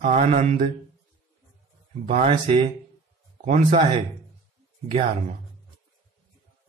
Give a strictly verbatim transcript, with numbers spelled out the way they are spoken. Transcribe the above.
आनंद बाएं से कौन सा है? ग्यारहवां।